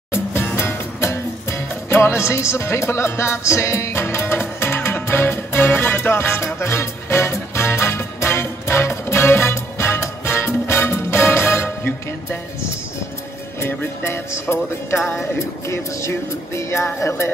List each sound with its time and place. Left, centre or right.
0.1 s music: left